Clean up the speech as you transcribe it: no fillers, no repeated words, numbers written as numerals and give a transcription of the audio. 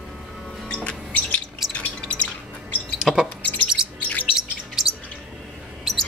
Up, up.